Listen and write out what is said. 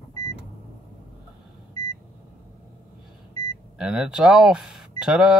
And it's off. Ta-da!